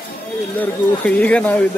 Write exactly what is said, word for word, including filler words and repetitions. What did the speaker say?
ಎಲ್ಲರಿಗೂ ಈಗ ನಾವಿದ್ದ.